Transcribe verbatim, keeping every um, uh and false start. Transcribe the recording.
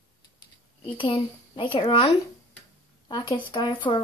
You can make it run like it's going for a